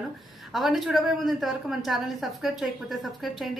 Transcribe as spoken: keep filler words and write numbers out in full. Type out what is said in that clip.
అవన్నీ చూడబోయే ముందు ఇంతవరకు మన ఛానల్ని సబ్స్క్రైబ్ చేయకపోతే సబ్స్క్రైబ్ చేయండి.